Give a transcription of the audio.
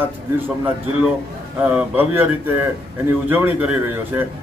ગીર સોમનાથ જિલ્લો ભવ્ય રીતે એની ઉજવણી કરી રહ્યો છે.